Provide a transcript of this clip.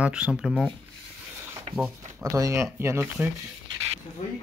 Tout simplement. Bon, attendez, il y a un autre truc. Vous voyez.